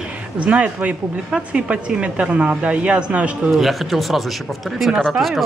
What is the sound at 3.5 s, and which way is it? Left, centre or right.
Speech, centre.